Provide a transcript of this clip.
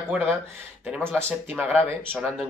Cuerda tenemos la séptima grave sonando en